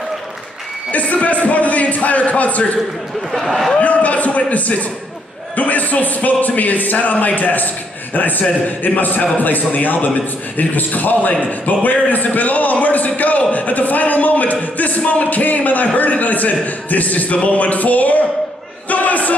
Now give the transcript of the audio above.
It's the best part of the entire concert. You're about to witness it. The whistle spoke to me and sat on my desk. And I said, it must have a place on the album. It was calling, but where does it belong? Where does it go? At the final moment, this moment came and I heard it and I said, this is the moment for the whistle.